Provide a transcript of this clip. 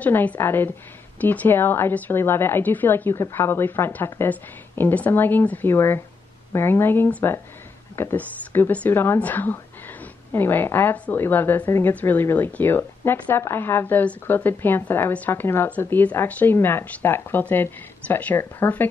Such a nice added detail. I just really love it. I do feel like you could probably front tuck this into some leggings if you were wearing leggings, but I've got this scuba suit on, so anyway, I absolutely love this. I think it's really, really cute. Next up, I have those quilted pants that I was talking about. So these actually match that quilted sweatshirt perfectly.